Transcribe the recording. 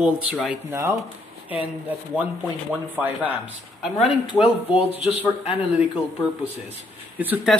Volts right now and at 1.15 amps. I'm running 12 volts just for analytical purposes. It's to test.